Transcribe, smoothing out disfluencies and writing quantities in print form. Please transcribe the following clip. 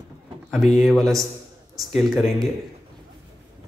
अभी ये वाला स्केल करेंगे।